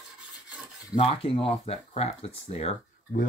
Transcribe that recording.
Knocking off that crap that's there will